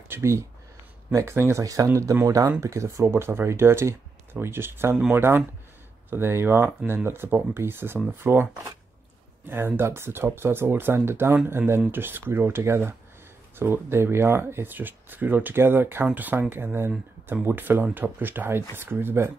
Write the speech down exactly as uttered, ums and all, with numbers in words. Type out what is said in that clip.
To be. Next thing is I sanded them all down because the floorboards are very dirty. So we just sand them all down. So there you are, and then that's the bottom pieces on the floor, and that's the top. So that's all sanded down and then just screwed all together. So there we are, it's just screwed all together, countersunk, and then some wood fill on top just to hide the screws a bit.